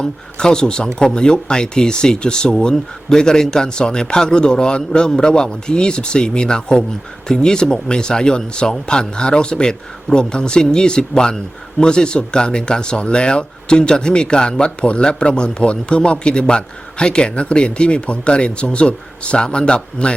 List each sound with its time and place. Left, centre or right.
0.0 s a man's voice: centre